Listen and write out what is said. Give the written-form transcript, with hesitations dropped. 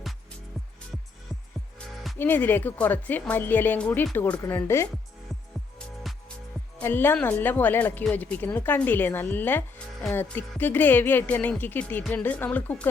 ഇനി ഇതിലേക്ക് കുറച്ച് മല്ലിയിലയും കൂടി ഇട്ട് കൊടുക്കുന്നുണ്ട്. എല്ലാം നല്ല പോലെ ഇളക്കി യോജിപ്പിക്കുന്നുണ്ട്. കണ്ടില്ലേ, നല്ല തിക്ക് ഗ്രേവി ആയിട്ട് തന്നെ എനിക്ക് കിട്ടിയിട്ടുണ്ട്. നമ്മൾ കുക്കർ.